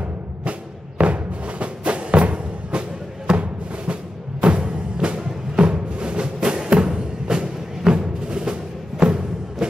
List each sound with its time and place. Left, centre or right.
0.4 s music: right